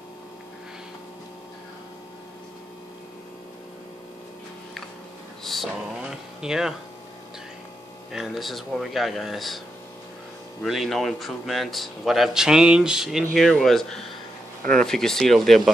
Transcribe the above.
So yeah, and this is what we got, guys. Really no improvement. What I've changed in here was, I don't know if you can see it over there, but